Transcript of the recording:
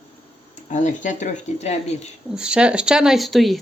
Але ще трошки треба більше. Ще най стоїть.